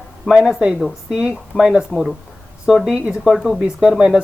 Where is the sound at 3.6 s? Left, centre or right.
Centre.